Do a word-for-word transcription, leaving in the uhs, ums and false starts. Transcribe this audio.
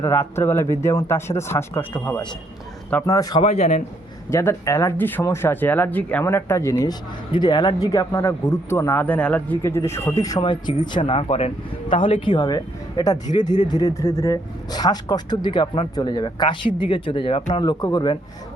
রাত্রেবেলা বৃদ্ধি এবং তার সাথে শ্বাসকষ্ট ভাব আছে। তো আপনারা সবাই জানেন যাদের অ্যালার্জির সমস্যা আছে, অ্যালার্জিক এমন একটা জিনিস, যদি অ্যালার্জিকে আপনারা গুরুত্ব না দেন, অ্যালার্জিকে যদি সঠিক সময়ে চিকিৎসা না করেন, তাহলে কি হবে, এটা ধীরে ধীরে ধীরে ধীরে ধীরে শ্বাসকষ্টের দিকে আপনার চলে যাবে, কাশির দিকে চলে যাবে। আপনারা লক্ষ্য করবেন।